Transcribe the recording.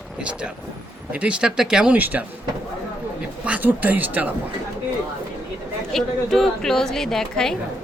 Star, এটা স্টারটা কেমন star? এই পাথরটা স্টার আপা। একটু ক্লোজলি দেখাই।